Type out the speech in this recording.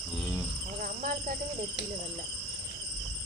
அவங்க அம்மாளுக்காட்டவே நெத்தியில வெள்ளை.